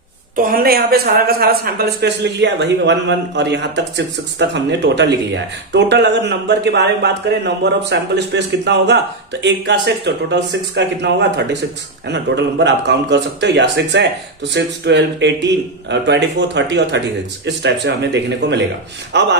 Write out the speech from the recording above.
तो हमने यहाँ पे सारा का सारा सैंपल स्पेस लिख लिया है, वही 1 1 और यहाँ तक 6 6 तक हमने टोटल लिख लिया है। टोटल अगर नंबर के बारे में बात करें, number of sample space कितना होगा, तो एक का 6, तो टोटल 6 का कितना होगा 36, है ना। टोटल नंबर आप काउंट कर सकते हो, या 6 है तो 6 12 18 24 30 और 36, इस टाइप से हमें देखने को मिलेगा। अब।